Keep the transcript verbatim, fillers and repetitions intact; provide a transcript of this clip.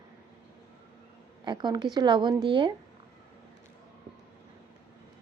এখন কিছু লবণ দিয়ে।